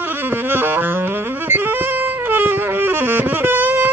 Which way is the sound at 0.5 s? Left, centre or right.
Right.